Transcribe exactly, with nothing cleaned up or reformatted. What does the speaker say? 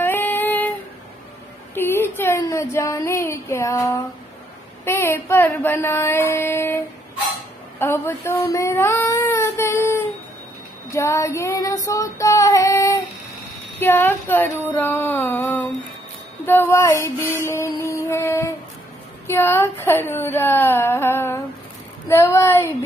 Teacher न जाने क्या पेपर बनाए। अब तो मेरा दिल जागे न सोता है, क्या करूँ राम दवाई भी लेनी है, क्या करूँ राम दवाई।